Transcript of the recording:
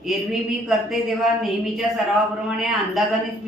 एरवी मी करते तेव्हा नेहमीच्या सरावाप्रमाणे अंदाजानेच.